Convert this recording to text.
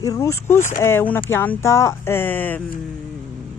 Il ruscus è una pianta